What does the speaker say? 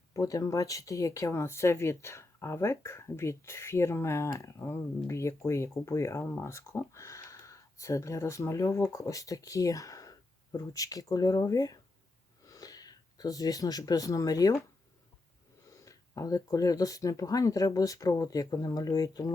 Будемо бачити, яке воно. Це від Avec, від фірми, якої я купую алмазку. Це для розмальовок ось такі ручки кольорові. То, звісно ж, без номерів. Але кольори досить непогані, треба буде спробувати, як вони малюють. Тому